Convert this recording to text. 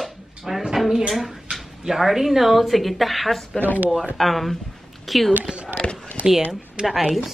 I just come here. You already know to get the hospital water, cubes. Yeah, the ice.